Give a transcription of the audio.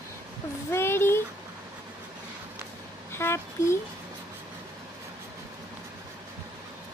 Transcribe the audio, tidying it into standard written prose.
Very happy.